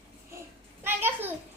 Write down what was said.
นั่นก็คือ